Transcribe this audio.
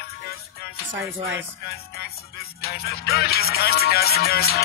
I saw you twice.